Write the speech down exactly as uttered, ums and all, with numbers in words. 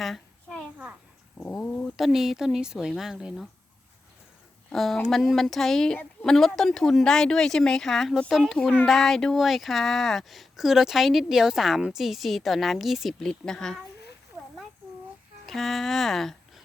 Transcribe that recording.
ใช่ค่ะ โอ้ต้นนี้ต้นนี้สวยมากเลยเนาะ เออมันมันใช้มันลดต้นทุนได้ด้วยใช่ไหมคะ ลดต้นทุนได้ด้วยค่ะ คือเราใช้นิดเดียวสามซีซีต่อน้ำยี่สิบลิตรนะคะ สวยมากเลยค่ะ ค่ะ